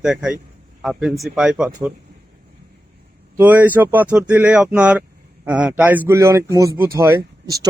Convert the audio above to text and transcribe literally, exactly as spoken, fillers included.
দেখাই, half inch পাই পাথর। তো এইসব পাথর দিলে আপনার টাইলসগুলি অনেক মজবুত হয়।